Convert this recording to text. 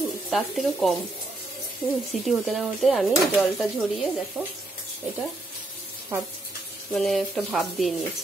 তার থেকে কম। সিটি হতে না হতে আমি জলটা ঝরিয়ে দেখো এটা ভাপ, মানে একটা ভাপ দিয়ে নিয়েছি।